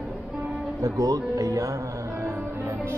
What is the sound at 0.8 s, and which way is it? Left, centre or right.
Speech, right.